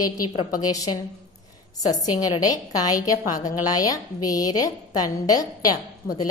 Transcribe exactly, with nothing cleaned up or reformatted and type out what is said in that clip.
Propagation. സസ്യങ്ങളുടെ കായിക ഭാഗങ്ങളായ വേര്, തണ്ട് മുതലായ.